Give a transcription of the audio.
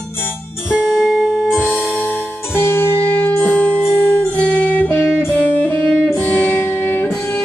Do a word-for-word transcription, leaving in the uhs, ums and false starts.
(no speech)